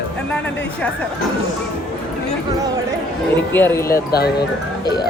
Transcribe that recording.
എന്നാണ് എന്റെ വിശ്വാസം. എനിക്കറിയില്ല എന്താവുമെന്ന്.